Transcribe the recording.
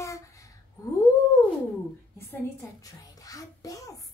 Ooh, Miss Anita tried her best.